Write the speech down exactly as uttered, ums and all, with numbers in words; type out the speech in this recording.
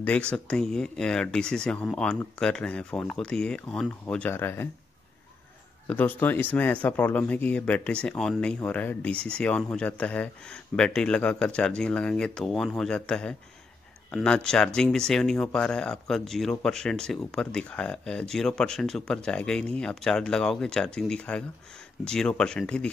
देख सकते हैं ये डी सी से हम ऑन कर रहे हैं फ़ोन को तो ये ऑन हो जा रहा है। तो दोस्तों इसमें ऐसा प्रॉब्लम है कि ये बैटरी से ऑन नहीं हो रहा है, डी सी से ऑन हो जाता है। बैटरी लगाकर चार्जिंग लगाएंगे तो ऑन हो जाता है, ना चार्जिंग भी सेव नहीं हो पा रहा है। आपका जीरो परसेंट से ऊपर दिखाया, जीरो परसेंट से ऊपर जाएगा ही नहीं। आप चार्ज लगाओगे चार्जिंग दिखाएगा, जीरो परसेंट ही दिखाएगा।